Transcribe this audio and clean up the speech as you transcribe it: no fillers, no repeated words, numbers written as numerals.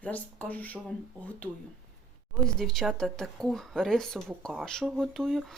Зараз покажу, що вам готую. Ось, дівчата, таку рисову кашу готую.